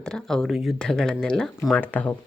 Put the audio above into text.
ಅವರು ಯುದ್ಧಗಳನ್ನೆಲ್ಲ ಮಾಡ್ತಾ ಹೋಗ್ತಾರೆ.